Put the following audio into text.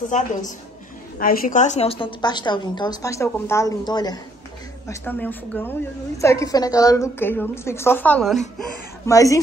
Graças a Deus. Aí ficou assim, ó, os tantos de pastel, gente. Olha os pastel como tá lindo, olha. Mas também o fogão, Jesus. Isso aqui foi naquela hora do queijo, eu não fico só falando. Mas enfim.